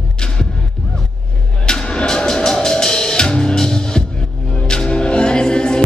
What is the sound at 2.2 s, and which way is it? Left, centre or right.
Music, centre.